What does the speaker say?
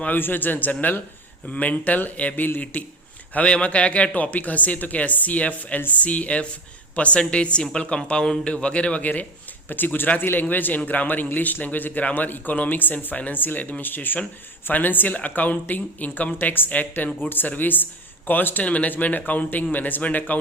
આવ્યું છે general mental ability. હવે એમાં કયા કયા ટોપિક હશે? તો કે HCF, LCF, percentage, simple compound વગેરે વગેરે. પછી Gujarati language and grammar, English language grammar, economics and financial administration, financial accounting, income tax act and good service, cost and management accounting, management.